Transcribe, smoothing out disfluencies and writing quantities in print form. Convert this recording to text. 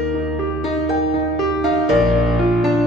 (no speech)